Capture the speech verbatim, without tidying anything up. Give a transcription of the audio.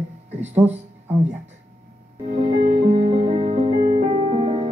Hristos a înviat!